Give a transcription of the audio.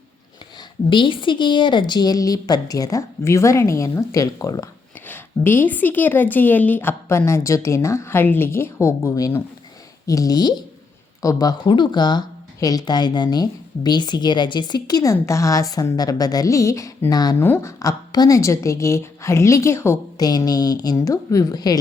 ಬೇಸಿಗೆಯ ರಜೆಯಲ್ಲಿ ಪದ್ಯದ ವಿವರಣೆಯನ್ನು ತಿಳ್ಕೊಳ್ಳುವ. ಬೇಸಿಗೆ ರಜೆಯಲ್ಲಿ ಅಪ್ಪನ ಜೊತೆನ ಹಳ್ಳಿಗೆ ಹೋಗುವೆನು. ಇಲ್ಲಿ ಒಬ್ಬ ಹುಡುಗ ಹೇಳ್ತಾ ಇದ್ದಾನೆ, ಬೇಸಿಗೆ ರಜೆ ಸಿಕ್ಕಿದಂತಹ ಸಂದರ್ಭದಲ್ಲಿ ನಾನು ಅಪ್ಪನ ಜೊತೆಗೆ ಹಳ್ಳಿಗೆ ಹೋಗ್ತೇನೆ ಎಂದು.